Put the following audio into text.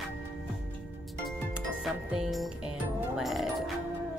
Something and lead.